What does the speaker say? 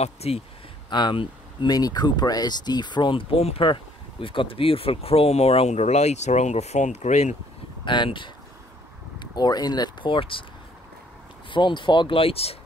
The Mini Cooper SD front bumper. We've got the beautiful chrome around our lights, around our front grille and our inlet ports. Front fog lights.